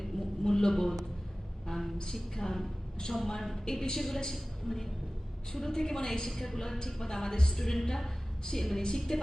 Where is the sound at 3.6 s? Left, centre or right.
Centre.